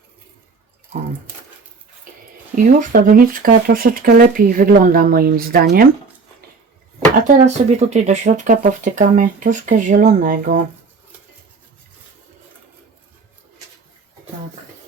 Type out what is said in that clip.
O. I już ta doniczka troszeczkę lepiej wygląda moim zdaniem. A teraz sobie tutaj do środka powtykamy troszkę zielonego. Tak.